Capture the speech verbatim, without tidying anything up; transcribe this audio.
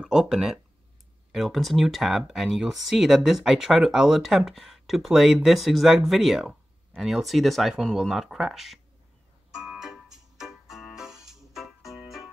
Open it, it opens a new tab, and you'll see that this, I try to, I'll attempt to play this exact video, and you'll see this iPhone will not crash.